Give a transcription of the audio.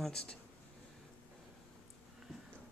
Balanced.